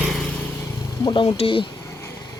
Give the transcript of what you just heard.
মোটামুটি।